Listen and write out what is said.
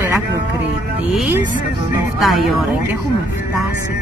Ηράκλειο Κρήτης, 7 η ώρα και έχουμε φτάσει.